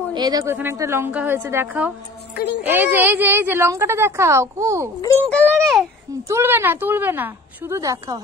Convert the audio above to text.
এই দেখো এখানে একটা লঙ্কা হয়েছে, দেখাও। এই যে, এই যে, এই যে লঙ্কাটা দেখাও। গ্রিন কালারে। তুলবে না, তুলবে না, শুধু দেখাও।